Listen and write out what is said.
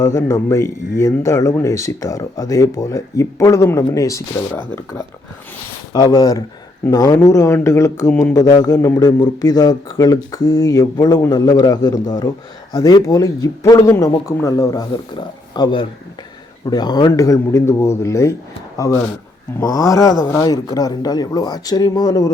நம்மை எந்த அளவு நேசித்தாரோ அதே போல இப்பொழுதும் நம்மை நேசிக்கிறவராக இருக்கிறார். அவர் 400 ஆண்டுகளுக்கு முன்பதாக நம்முடைய முற்பிதாக்களுக்கு எவ்வளவு நல்லவராக இருந்தாரோ அதே போல இப்பொழுதும் நமக்கும் நல்லவராக இருக்கிறார். அவருடைய ஆண்டுகள் முடிந்து போவதில்லை, அவர் மாறாதவராக இருக்கிறார் என்றால் எவ்வளவு ஆச்சரியமான ஒரு